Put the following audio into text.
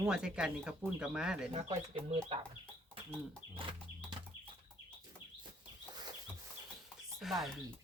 นัวใส่กันนี่ข้าวปุ้นก็มาเลย แล้วก็จะเป็นมือต่ำ สบายดี